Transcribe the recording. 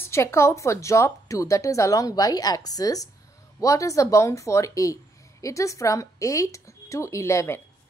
Check out for job 2, that is along y-axis. What is the bound for A? It is from 8 to 11.